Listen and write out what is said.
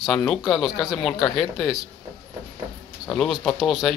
San Lucas, los que hacen molcajetes. Saludos para todos ellos.